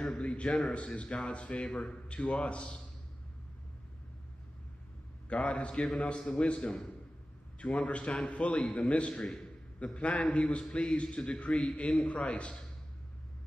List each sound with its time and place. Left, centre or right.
0.1 s a man's voice: left
5.3 s a man's voice: left
9.1 s a man's voice: centre
9.9 s a man's voice: left